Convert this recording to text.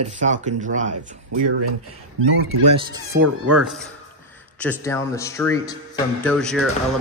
Falcon Drive. We are in Northwest Fort Worth, just down the street from Dozier.